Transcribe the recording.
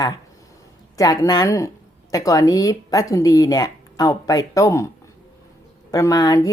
จากนั้นแต่ก่อนนี้ป้าทุนดีเนี่ยเอาไปต้ม ประมาณ